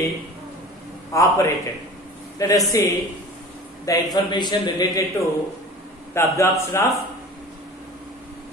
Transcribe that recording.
Operated. Let us see the information related to the absorption of.